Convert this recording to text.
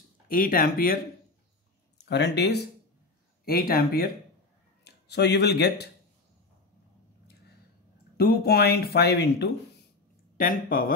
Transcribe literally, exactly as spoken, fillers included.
eight ampere. Current is eight ampere. So you will get two point five into ten power.